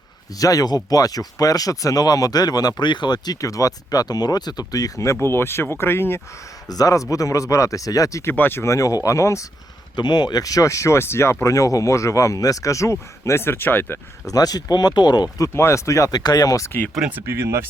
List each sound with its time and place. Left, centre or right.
0.3 s speech: left
3.4 s speech: left
5.2 s speech: left
6.7 s speech: left
8.2 s speech: left
8.7 s speech: left
9.9 s speech: left
14.3 s speech: left
15.5 s speech: left
16.1 s speech: left
17.1 s speech: right